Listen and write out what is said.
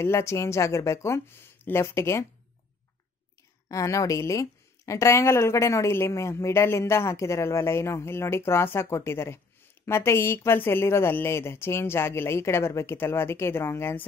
ಎಲ್ಲ ಚೇಂಜ್ ಆಗಿರಬೇಕು ಲೆಫ್ಟ್ಗೆ. ನೋಡಿ ಇಲ್ಲಿ ಟ್ರಯಾಂಗಲ್ ಒಳಗಡೆ ನೋಡಿ, ಇಲ್ಲಿ ಮಿಡಲಿಂದ ಹಾಕಿದಾರಲ್ವ ಲೈನು, ಇಲ್ಲಿ ನೋಡಿ ಕ್ರಾಸ್ ಆಗಿ ಕೊಟ್ಟಿದ್ದಾರೆ. ಮತ್ತು ಈಕ್ವಲ್ಸ್ ಎಲ್ಲಿರೋದು ಅಲ್ಲೇ ಇದೆ, ಚೇಂಜ್ ಆಗಿಲ್ಲ. ಈ ಕಡೆ ಬರಬೇಕಿತ್ತಲ್ವ, ಅದಕ್ಕೆ ಇದು ರಾಂಗ್ ಆನ್ಸರ್.